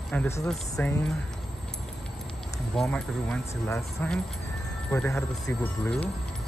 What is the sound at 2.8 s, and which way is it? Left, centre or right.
Speech, centre.